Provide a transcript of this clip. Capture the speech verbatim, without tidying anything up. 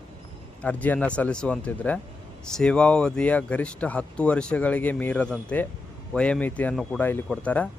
ಅರ್ಜಿಯನ್ನು ಸಲ್ಲಿಸುವಂತಿದ್ರೆ ಸೇವಾವಧಿಯ ಗರಿಷ್ಠ ಹತ್ತು ವರ್ಷಗಳಿಗೆ ಮೀರದಂತೆ ವಯೋಮಿತಿಯನ್ನು ಕೂಡ ಇಲ್ಲಿ ಕೊಡ್ತಾರೆ.